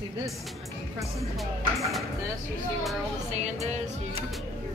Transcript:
See this, press and hold like this. You see where all the sand is? You